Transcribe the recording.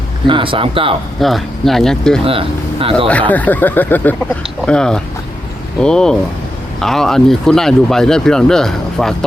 539 เออ ยากยังติ เออ 593 เออ โอ้ เอา อันนี้คุณนายดูไบเด้อพี่น้องเด้อ ฝาก